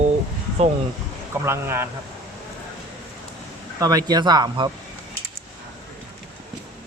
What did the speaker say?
ส่งกำลังงานครับ ต่อไปเกียร์3ครับ